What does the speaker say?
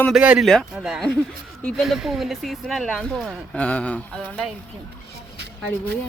വന്നിട്ട് കാര്യമില്ല. അതാ ഇപ്പൊ എന്താ പൂവിന്റെ സീസൺ അല്ലാന്ന് തോന്നുന്നു, അതുകൊണ്ടായിരിക്കും. അടിപൊളിയാണ്.